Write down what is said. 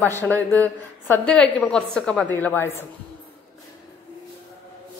ഭക്ഷണം ഇത് സദ്യ കഴിക്കുമ്പോൾ കുറച്ചൊക്കെ മതിയല്ലോ പായസം.